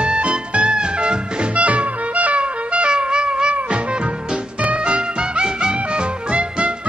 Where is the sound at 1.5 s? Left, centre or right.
Right.